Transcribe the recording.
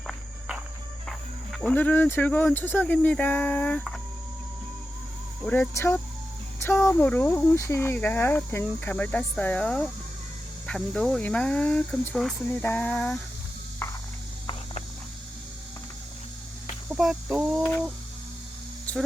오늘은 즐거운 추석입니다. 올해 처음으로 홍시가 된 감을 땄어요. 밤도 이만큼 주었습니다. 호박도.